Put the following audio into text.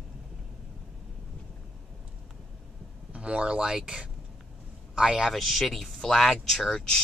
More like, I have a shitty flag church.